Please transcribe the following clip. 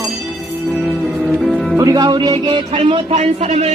우리가 우리에게 잘못한 사람을